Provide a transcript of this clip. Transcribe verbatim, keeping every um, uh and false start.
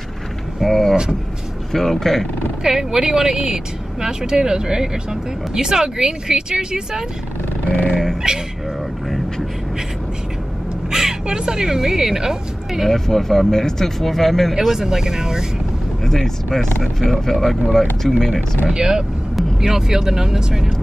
Uh, feel okay. Okay, what do you want to eat? Mashed potatoes, right? Or something? You saw green creatures, you said? Man, I green creatures. What does that even mean? Oh. Man, forty-five minutes. It took four or five minutes. It wasn't like an hour. It didn't, man, it felt, felt like it was like two minutes, man. Yep. You don't feel the numbness right now?